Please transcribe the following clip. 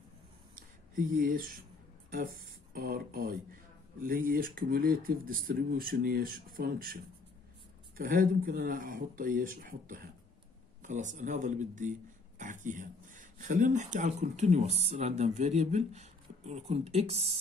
هي إيش؟ FRI، اللي هي إيش؟ Cumulative distribution إيش؟ Function. فهذا ممكن أنا احطها إيش؟ احطها. خلاص، أنا هذا اللي بدي احكيها. خلينا نحكي على ال continuous random variable. كنت X.